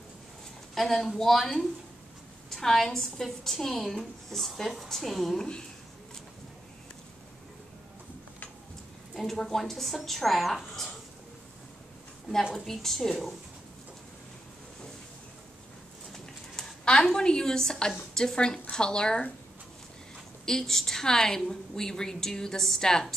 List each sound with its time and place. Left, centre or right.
0.7 s a woman's voice: centre
9.1 s a woman's voice: centre
12.5 s a woman's voice: centre
16.1 s horse: centre
16.8 s a woman's voice: centre
20.4 s a woman's voice: centre